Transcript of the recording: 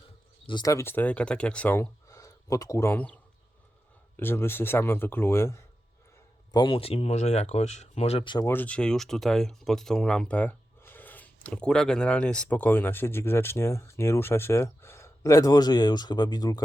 Zostawić te jajka tak jak są, pod kurą, żeby się same wykluły. Pomóc im może jakoś, może przełożyć je już tutaj pod tą lampę. Kura generalnie jest spokojna, siedzi grzecznie, nie rusza się. Ledwo żyje już chyba bidulka.